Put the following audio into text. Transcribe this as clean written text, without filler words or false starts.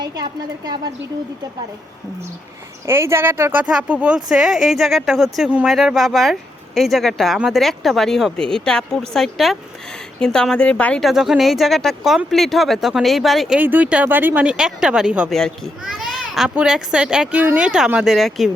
আপনাদেরকে আবার ভিডিও দিতে পারে। এই জায়গাটার কথা আপু বলছে, এই জায়গাটা হচ্ছে হুমায়রার বাবার, এই জায়গাটা আমাদের একটা বাড়ি হবে, এটা আপুর সাইডটা। কিন্তু আমাদের এই বাড়িটা যখন এই জায়গাটা কমপ্লিট হবে তখন এই বাড়ি, এই দুইটা বাড়ি মানে একটা বাড়ি হবে আর কি। আপুর এক সাইড এক ইউনিট, আমাদের এক ইউনিট।